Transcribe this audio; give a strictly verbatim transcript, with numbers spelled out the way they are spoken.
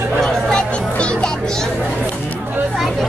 What did Daddy?